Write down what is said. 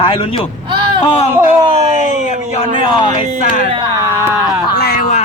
ายลุ้นอยู่ ห้อง โอ้ยย้อนไม่ออกไอ้สัส อะไรวะ